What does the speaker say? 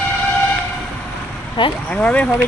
হ্যাঁ? আর হবে হবে।